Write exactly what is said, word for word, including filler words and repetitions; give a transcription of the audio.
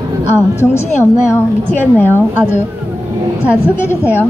아, 정신이 없네요. 미치겠네요. 아주. 자, 소개해주세요.